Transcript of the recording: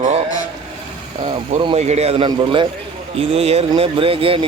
பொறுமை கிடையாது நண்பர்களே. இது ஏற்கனவே பிரேக்கே.